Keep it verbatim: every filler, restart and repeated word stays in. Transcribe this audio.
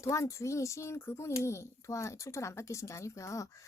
도안 주인이신 그분이 도안 출처를 안 밝히신 게 아니고요.